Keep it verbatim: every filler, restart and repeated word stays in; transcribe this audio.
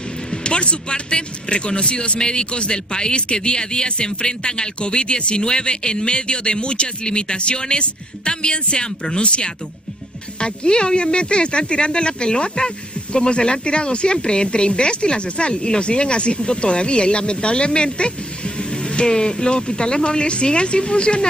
Por su parte, reconocidos médicos del país que día a día se enfrentan al COVID diecinueve en medio de muchas limitaciones, también se han pronunciado. Aquí obviamente se están tirando la pelota como se la han tirado siempre, entre Invest y la SESAL, y lo siguen haciendo todavía. Y lamentablemente eh, los hospitales móviles siguen sin funcionar.